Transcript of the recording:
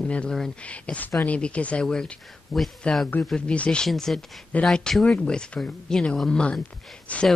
Midler, and it's funny because I worked with a group of musicians that I toured with for, you know, a month. So.